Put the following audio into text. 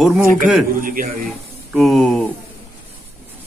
भोर में उठे तो।